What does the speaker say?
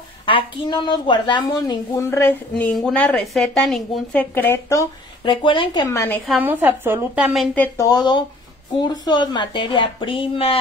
Aquí no nos guardamos ninguna receta, ningún secreto. Recuerden que manejamos absolutamente todo, cursos, materia prima.